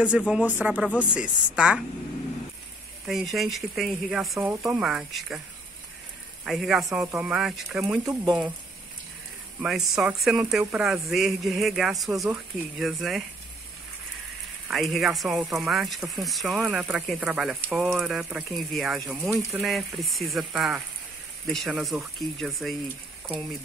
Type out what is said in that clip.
E vou mostrar pra vocês, tá? Tem gente que tem irrigação automática. A irrigação automática é muito bom, mas só que você não tem o prazer de regar suas orquídeas, né? A irrigação automática funciona para quem trabalha fora, para quem viaja muito, né? Precisa estar deixando as orquídeas aí com umidade.